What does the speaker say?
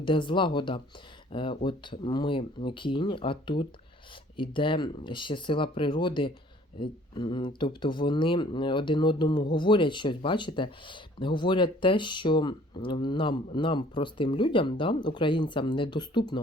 Йде злагода. От ми кінь, а тут іде ще сила природи. Тобто вони один одному говорять щось, бачите, говорять те, що нам, простим людям, да, українцям, недоступно.